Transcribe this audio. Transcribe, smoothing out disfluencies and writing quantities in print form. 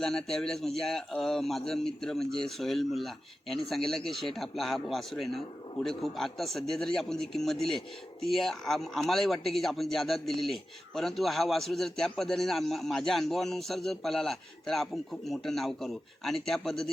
ना त्यावेळेस म्हणजे माझा मित्र म्हणजे सोहेल मुल्ला यांनी सांगितलं की शेठ, आपला हा वासरू आहे ना पुढे खूप, आत्ता सध्या जरी आपण जी किंमत दिली आहे ती आम्हालाही वाटते की आपण जादाच दिलेली आहे, परंतु हा वासरू जर त्या पद्धतीने माझ्या अनुभवानुसार जर पळाला तर आपण खूप मोठं नाव करू आणि त्या पद्धतीने.